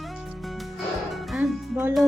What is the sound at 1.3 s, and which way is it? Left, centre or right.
Music, centre.